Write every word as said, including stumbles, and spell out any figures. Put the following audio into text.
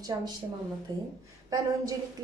Yapacağım işlemi anlatayım. Ben öncelikle